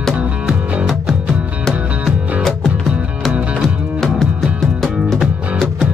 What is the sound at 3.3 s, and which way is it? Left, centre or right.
Music, right.